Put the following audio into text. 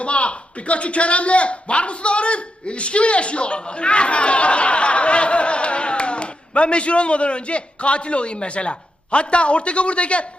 Acaba Pikachu Kerem'le var mısın Arif? İlişki mi yaşıyor? Ben meşhur olmadan önce katil olayım mesela. Hatta Ortega buradayken.